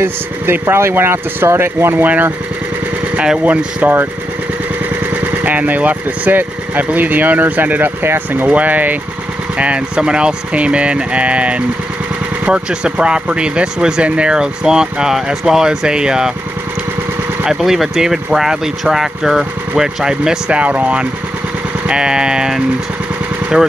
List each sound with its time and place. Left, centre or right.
0.0 s speech: right
3.4 s speech: right
5.1 s speech: right
9.6 s speech: centre
17.5 s speech: centre
20.5 s speech: right